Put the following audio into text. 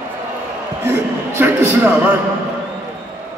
Yeah, check this shit out, right?